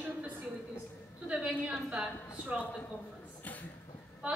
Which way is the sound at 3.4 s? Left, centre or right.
Left.